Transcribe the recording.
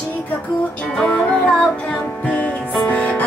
四角いの Love and Peace。